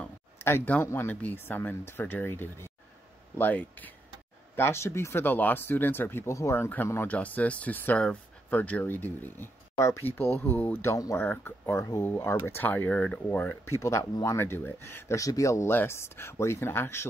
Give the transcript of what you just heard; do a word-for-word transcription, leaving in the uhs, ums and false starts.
I don't want to be summoned for jury duty. Like, that should be for the law students or people who are in criminal justice to serve for jury duty. Or people who don't work or who are retired or people that want to do it. There should be a list where you can actually